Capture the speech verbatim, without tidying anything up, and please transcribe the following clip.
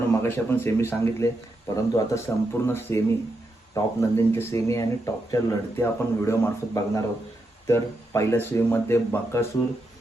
मगाशी आपण सेमी सांगितले, परंतु आता संपूर्ण सेमी, टॉप नंदींचे सेमी आणि टॉपच्या लढती आपण व्हिडिओमार्फत बघणार आहोत. तर पहिल्या सेमीमध्ये बकासूर.